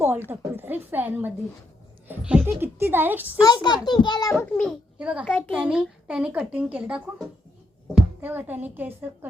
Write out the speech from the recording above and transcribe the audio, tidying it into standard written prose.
Ball टाकतो direct फॅनमध्ये. माहिती किती डायरेक्ट सिक्स. कटिंग केला बघ मी. हे बघा. Cutting. त्याने कटिंग केलं. दाखव. ते बघा, त्याने केस.